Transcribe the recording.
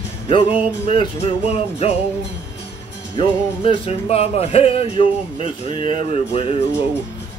You're gonna miss me when I'm gone. You'll miss me by my hair, you'll miss me everywhere. Oh.